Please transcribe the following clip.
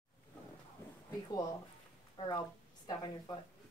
Be cool, or I'll step on your foot.